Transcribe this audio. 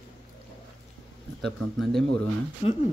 Tá pronto, não demorou, né?